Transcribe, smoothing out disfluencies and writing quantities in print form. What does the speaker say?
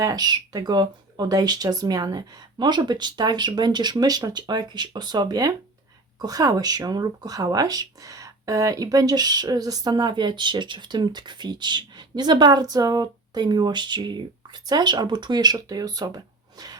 Też tego odejścia, zmiany. Może być tak, że będziesz myśleć o jakiejś osobie, kochałeś ją lub kochałaś i będziesz zastanawiać się, czy w tym tkwić. Nie za bardzo tej miłości chcesz albo czujesz od tej osoby.